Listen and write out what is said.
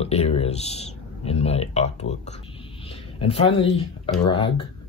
Areas in my artwork. And finally, a rag.